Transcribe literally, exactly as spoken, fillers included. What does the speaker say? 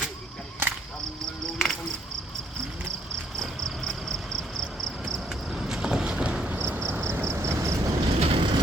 Gikan sa among mga lolo kami.